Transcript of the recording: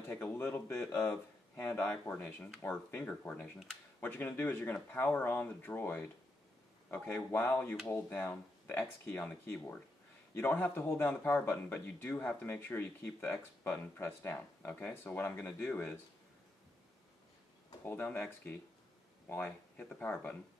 Take a little bit of hand-eye coordination or finger coordination. What you're going to do is you're going to power on the Droid, okay, while you hold down the X key on the keyboard. You don't have to hold down the power button, but you do have to make sure you keep the X button pressed down, okay? So what I'm going to do is hold down the X key while I hit the power button.